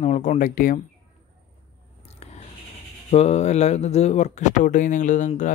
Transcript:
നമ്മൾ കോൺടാക്റ്റ് ചെയ്യാം. ഇപ്പോൾ എല്ലാവരും ഇത് വർക്ക് ഇഷ്ടപ്പെട്ട് കഴിഞ്ഞാൽ നിങ്ങൾക്ക്.